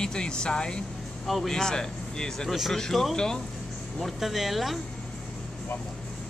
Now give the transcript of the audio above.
Meat inside Oh, we have is the prosciutto, mortadella. One more.